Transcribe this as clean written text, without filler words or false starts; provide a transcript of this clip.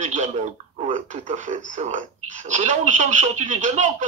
Dialogue. Oui, tout à fait, c'est vrai. C'est là où nous sommes sortis du dialogue.